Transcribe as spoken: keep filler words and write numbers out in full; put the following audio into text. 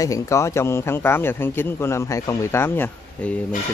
Hiện có trong tháng tám và tháng chín của năm hai không một tám nha. Thì mình xin.